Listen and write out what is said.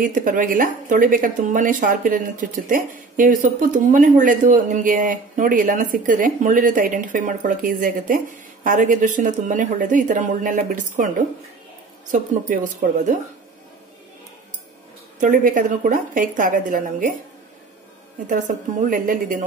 ಪರವಾಗಿಲ್ಲ, ತೊಳಿಬೇಕಾದ್ರೆ ತುಂಬಾನೇ ಶಾರ್ಪ್ ಇರೋದನ್ನ ಚುಚ್ಚುತ್ತೆ. ಈ ಸೊಪ್ಪು ತುಂಬಾನೇ ಒಳ್ಳೇದು ನಿಮಗೆ. ನೋಡಿ, ಎಲ್ಲಾನ ಸಿಕ್ಕಿದ್ರೆ ಮುಳ್ಳಿರುತ್ತೆ ಐಡೆಂಟಿಫೈ ಮಾಡ್ಕೊಳ್ಳೋಕೆ ಈಸಿ ಆಗುತ್ತೆ. ಆರೋಗ್ಯ ದೃಷ್ಟಿಯಿಂದ ತುಂಬಾನೇ ಒಳ್ಳೇದು. ಈ ತರ ಮುಳ್ಳನ್ನೆಲ್ಲ ಬಿಡಿಸ್ಕೊಂಡು ಸೊಪ್ಪನ್ನು ಉಪಯೋಗಿಸ್ಕೊಳ್ಬೋದು. ತೊಳಿಬೇಕಾದ್ರೂ ಕೂಡ ಕೈಗೆ ತಾಗೋದಿಲ್ಲ ನಮಗೆ. ಈ ತರ ಸ್ವಲ್ಪ ಮುಳ್ಳು ಎಲ್ಲೆಲ್ಲಿದೆ.